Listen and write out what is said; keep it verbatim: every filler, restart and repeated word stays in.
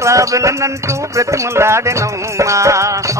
రావెలనంటూ బ్రతిమలాడెనమ్మా.